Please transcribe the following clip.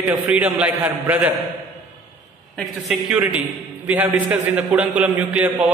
Freedom like her brother. Next, security. We have discussed in the Kudankulam nuclear power